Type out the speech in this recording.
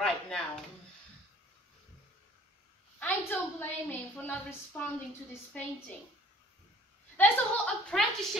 Right now. I don't blame him for not responding to this painting. There's a whole apprenticeship.